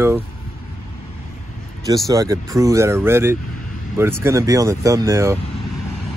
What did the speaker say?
Just so I could prove that I read it, but it's gonna be on the thumbnail.